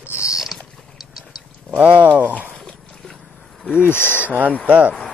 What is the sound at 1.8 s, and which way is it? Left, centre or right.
Speech, right.